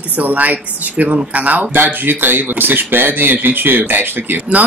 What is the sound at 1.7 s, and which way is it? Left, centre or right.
Speech, right.